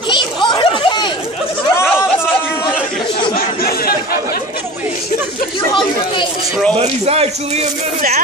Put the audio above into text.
Keith, hold the bouquet. No, that's not you. You hold the bouquet. But he's actually a minister.